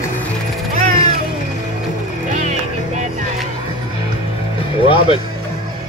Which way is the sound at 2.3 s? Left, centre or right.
Right.